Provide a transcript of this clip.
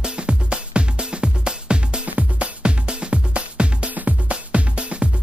(no speech)